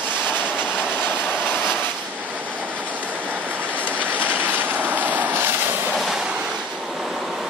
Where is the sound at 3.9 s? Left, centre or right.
Right.